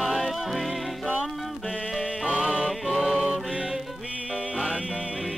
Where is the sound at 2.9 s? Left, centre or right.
Centre.